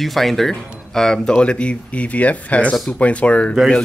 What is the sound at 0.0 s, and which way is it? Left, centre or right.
Speech, centre.